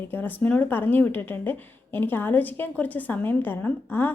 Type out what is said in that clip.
റസ്മിനോട് പറഞ്ഞു വിട്ടിട്ടുണ്ട്, എനിക്ക് ആലോചിക്കാൻ കുറച്ച് സമയം തരണം. ആ